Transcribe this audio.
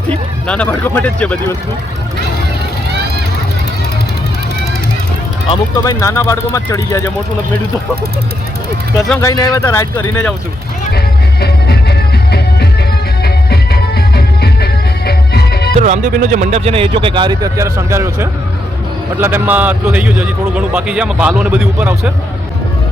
નાના બાળકો માટે જ છે બધી વસ્તુ. અમુક તો ભાઈ નાના બાળકોમાં જ ચડી ગયા છે, મોટું નથી મેળ્યું તો. કસમ ખાઈને આવ્યા હતા, રાઈડ કરીને જ આવશું. તો રામદેવપીરનો જે મંડપ છે ને, એ જો કંઈક આ રીતે અત્યારે શણગાર્યો છે. આટલા ટાઈમમાં આટલું થઈ ગયું છે, હજી થોડું ઘણું બાકી છે. આમાં ભાલો ને બધી ઉપર આવશે.